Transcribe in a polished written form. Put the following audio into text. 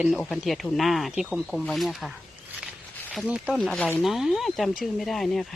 เป็นโอพันเทียทูน่าที่คมๆไว้เนี่ยค่ะ ตอนนี้ต้นอะไรนะจำชื่อไม่ได้เนี่ยค่ะ